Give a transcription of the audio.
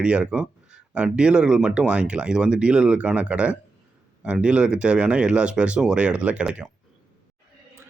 ரெடியாக இருக்கும். டீலர்கள் மட்டும் வாங்கிக்கலாம். இது வந்து டீலர்களுக்கான கடை. டீலருக்கு தேவையான எல்லா ஸ்பேர்ஸும் ஒரே இடத்துல கிடைக்கும்.